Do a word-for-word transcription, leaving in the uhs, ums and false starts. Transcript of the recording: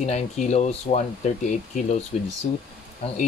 Kilos, one hundred thirty-eight kilos with the suit. Ang